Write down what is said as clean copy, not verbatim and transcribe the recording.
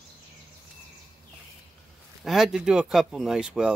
I had to do a couple nice welds.